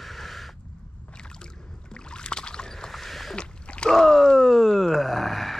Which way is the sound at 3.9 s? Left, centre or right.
Centre.